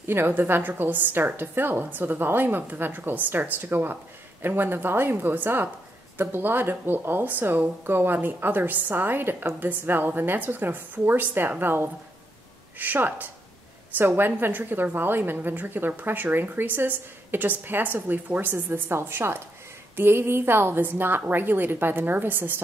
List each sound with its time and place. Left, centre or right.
0.0 s a woman's voice: right